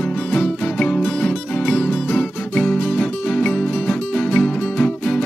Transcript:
(no speech)